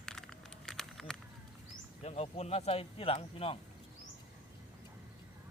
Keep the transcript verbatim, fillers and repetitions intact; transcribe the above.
ยังเอาฝุ่นมาใส่ที่หลังพี่น้อง